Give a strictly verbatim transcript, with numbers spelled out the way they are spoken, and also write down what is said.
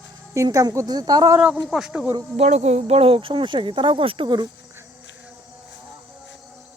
Income করতেছে, তারাও ওরকম কষ্ট করুক, বড় করুক, বড় হোক, সমস্যা কি, তারাও কষ্ট করুক।